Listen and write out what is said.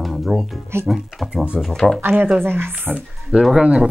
7行ということですね。合ってますでしょうか。ありがとうございます。はい。わからないこと。